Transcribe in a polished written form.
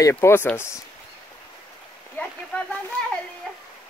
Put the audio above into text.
Calle Pozas. ¿Y aquí por dónde es, Elías?